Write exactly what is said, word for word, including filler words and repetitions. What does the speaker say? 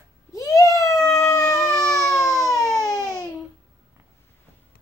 Yay!